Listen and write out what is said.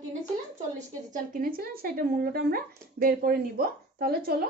কিনেছিলেন, 40 কেজি চাল কিনেছিলেন, সেটার মূল্যটা আমরা বের করে নিব। তাহলে চলো।